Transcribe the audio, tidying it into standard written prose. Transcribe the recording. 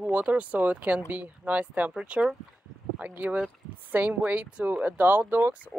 Water so it can be nice temperature. I give it same way to adult dogs.